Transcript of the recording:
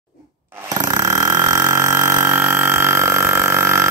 (no speech)